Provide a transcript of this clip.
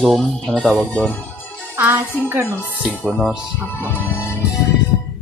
Zoom, ano tawag doon? Ah, synchronous. Synchronous. Opo.